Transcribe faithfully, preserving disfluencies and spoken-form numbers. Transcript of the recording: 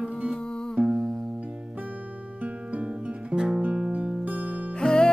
Hey.